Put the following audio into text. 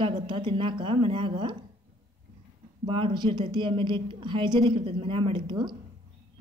ಆಗುತ್ತೆ ತಿನ್ನಾಕ ಮನ್ಯಾಗ, ಭಾಳ ರುಚಿ ಇರ್ತೈತಿ. ಆಮೇಲೆ ಹೈಜೆನಿಕ್ ಇರ್ತೈತಿ ಮನ್ಯಾಗ ಮಾಡಿದ್ದು.